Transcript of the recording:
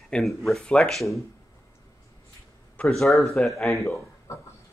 And reflection preserves that angle.